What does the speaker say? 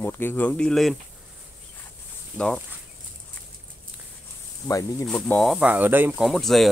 Một cái hướng đi lên. Đó. 70.000 một bó. Và ở đây em có một dề.